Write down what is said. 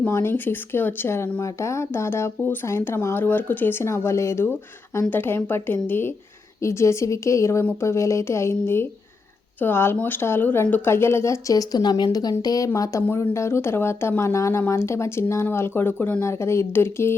Morning 6కే వచ్చారనమాట. దాదాపు సాయంత్రం 6 వరకు చేసినా అవ్వలేదు, అంత టైం పట్టింది. ఈ జేసీబీకే 20-30 వేలు అయితే అయింది. So almost all 2 కయ్యలుగా చేస్తున్నాం. ఎందుకంటే మా తమ్ముడు ఉండారు, తర్వాత మా నాన్నమ్మ అంటే మా చిన్నాన్న వాళ్ళ కొడుకు కూడా ఉన్నారు కదా, ఇద్దరికి.